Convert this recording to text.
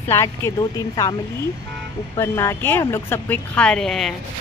Flat के 2-3 family ऊपर में आके हम लोग सब कोई खा रहे हैं।